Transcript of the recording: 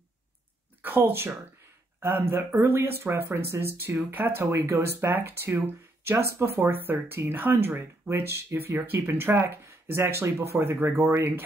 Culture. The earliest references to Kathoey goes back to just before 1300, which, if you're keeping track, is actually before the Gregorian